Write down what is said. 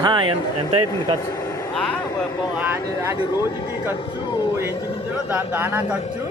ఎంత అవుతుంది ఖర్చు? అది రోజుకి ఖర్చు ఇంచుమించులో దాని దానా ఖర్చు.